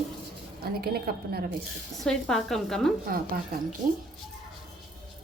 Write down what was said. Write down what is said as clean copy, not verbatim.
అందుకని కప్పున్నర వేసుకుంటాం. సో ఇది పాకం కమ్మా? పాకానికి.